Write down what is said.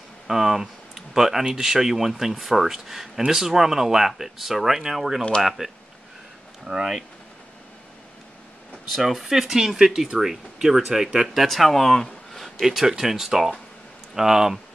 But I need to show you one thing first. And this is where I'm going to lap it. So right now we're going to lap it. All right. So 15:53, give or take. That's how long it took to install.